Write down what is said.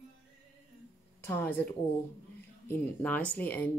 ties it all in nicely, and